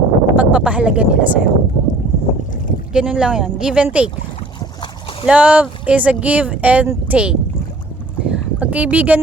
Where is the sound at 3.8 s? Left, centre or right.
Right.